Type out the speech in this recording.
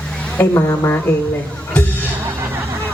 ไอ้มามาเองเลย